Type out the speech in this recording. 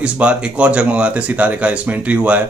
इस बार एक और जगमगाते सितारे का इसमें एंट्री हुआ है।